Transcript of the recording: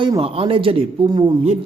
ရေးမှာအားနည်းချက်တွေပိုမိုမြင့်